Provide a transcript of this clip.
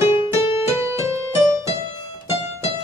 (no speech)